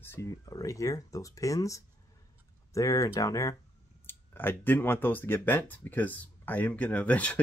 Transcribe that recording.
See right here, those pins up there and down there. I didn't want those to get bent because I am going to eventually